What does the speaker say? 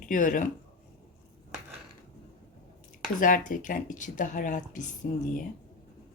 Diyorum. Kızartırken içi daha rahat pişsin diye.